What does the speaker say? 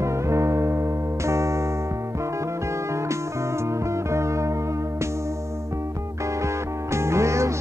When